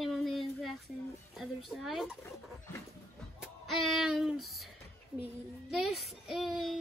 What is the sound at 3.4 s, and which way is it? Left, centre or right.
Music, centre.